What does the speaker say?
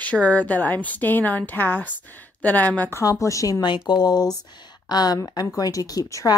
Sure that I'm staying on task, that I'm accomplishing my goals. I'm going to keep track.